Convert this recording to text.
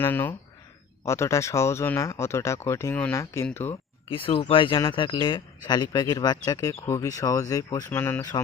মানানো অতটা সহজও না, অতটা কঠিনও না, কিন্তু কিছু উপায় জানা থাকলে শালিক পাখির বাচ্চাকে খুবই সহজেই পোষ মানানো সম্ভব।